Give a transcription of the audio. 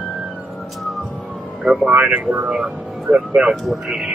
Come behind him, we're westbound 14th.